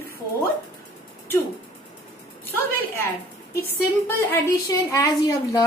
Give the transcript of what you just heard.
4, 2. So we'll add. It's simple addition as you have learned.